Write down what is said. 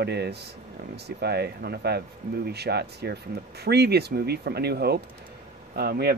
It is. Let me see if I don't know if I have movie shots here from the previous movie, from A New Hope. We have